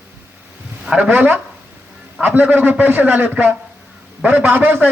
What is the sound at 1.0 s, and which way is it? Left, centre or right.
A man's voice, right.